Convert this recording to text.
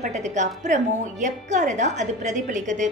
பட்டதுக்கு அப்புறமும் எப்காரை தான் அது பிரதிபலிக்குது.